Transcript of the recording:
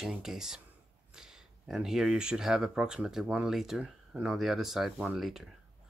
Chaincase. And here you should have approximately 1 liter, and on the other side 1 liter.